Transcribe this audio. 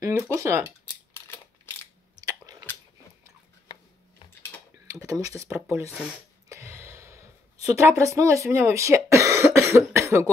Невкусно? Потому что с прополисом. С утра проснулась, у меня вообще.